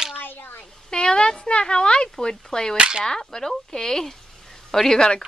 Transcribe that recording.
Now that's not how I would play with that, but okay. Oh, do you got a